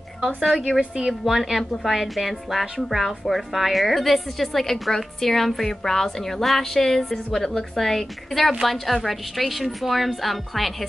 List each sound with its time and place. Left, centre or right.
0.7 s a woman's voice: centre
1.2 s a woman's voice: centre